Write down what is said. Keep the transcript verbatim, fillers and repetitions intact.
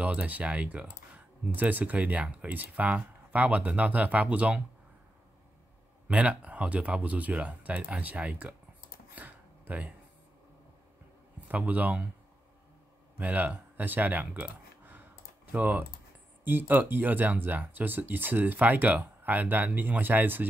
后再下一个，你这次可以两个一起发，发完等到它的发布中没了，好，就发布出去了，再按下一个，对，发布中没了，再下两个，就一二一二这样子啊，就是一次发一个，啊，但另外下一次。